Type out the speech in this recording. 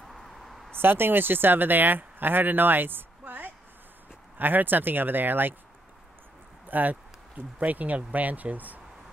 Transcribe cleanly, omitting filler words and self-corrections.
Something was just over there. I heard a noise. What? I heard something over there, like breaking of branches.